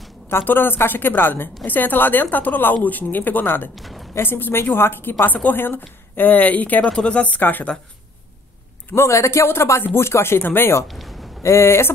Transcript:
Tá todas as caixas quebradas, né? Aí você entra lá dentro, tá todo lá o loot, ninguém pegou nada. É simplesmente o hack que passa correndo e quebra todas as caixas, tá? Bom, galera, aqui é outra base bot que eu achei também, ó. Essa